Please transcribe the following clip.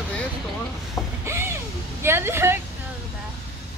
De esto, ¿va? Ya se acuerda.